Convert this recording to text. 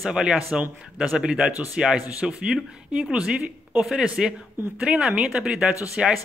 Avaliação das habilidades sociais do seu filho e, inclusive, oferecer um treinamento de habilidades sociais.